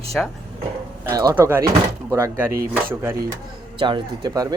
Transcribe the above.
রিক্সা, auto গাড়ি, বোরাক গাড়ি, মিশো গাড়ি চার্জ দিতে পারবে।